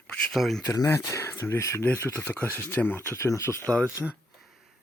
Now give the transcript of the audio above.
Почитав інтернет, туди-сюди, тут така система. Це цей насос ставиться.